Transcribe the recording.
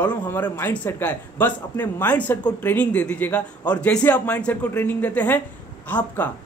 Problem हमारे mindset का है। बस अपने माइंडसेट को ट्रेनिंग दे दीजिएगा और जैसे आप माइंडसेट को ट्रेनिंग देते हैं आपका।